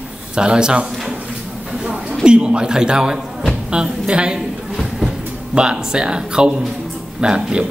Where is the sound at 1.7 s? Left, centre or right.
Centre.